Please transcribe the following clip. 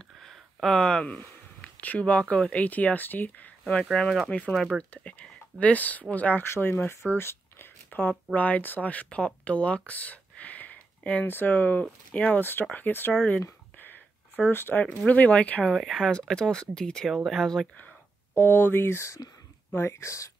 Chewbacca with AT-ST that my grandma got me for my birthday. This was actually my first Pop Ride slash Pop Deluxe. And so, yeah, let's get started. First, I really like how it's all detailed. It has like all these like